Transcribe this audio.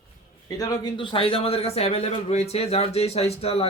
এটারও কিন্তু সাইজ আমাদের কাছে অ্যাভেলেবেল রয়েছে, যার যেই সাইজটা।